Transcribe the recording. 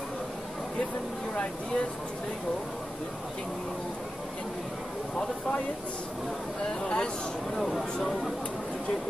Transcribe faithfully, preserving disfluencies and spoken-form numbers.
Given your ideas to Lego, can you can you modify it uh, as no? So.